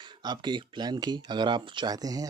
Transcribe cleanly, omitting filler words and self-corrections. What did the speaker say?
आपके एक प्लान की। अगर आप चाहते हैं।